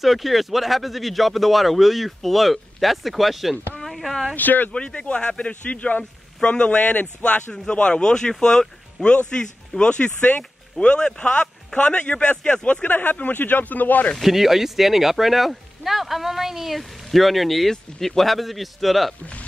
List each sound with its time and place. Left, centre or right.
0.0 s speech: centre
4.4 s speech: left
4.7 s a man's voice: left
6.4 s a man's voice: left
6.8 s a man's voice: left
10.8 s a man's voice: left
12.8 s speech: left
14.2 s speech: centre